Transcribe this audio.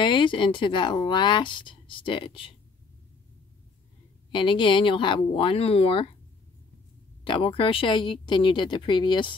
Into that last stitch. And again, you'll have one more double crochet than you did the previous